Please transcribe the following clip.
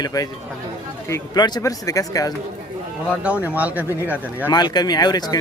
पाहिजे. ठीक. प्लॉटची परिस्थिती कसं काय अजून? प्लॉट डाऊन आहे, माल कमी निघाते ना. माल कमी, ॲव्हरेज कमी.